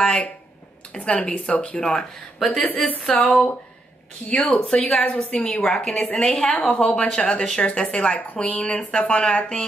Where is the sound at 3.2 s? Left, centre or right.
Left.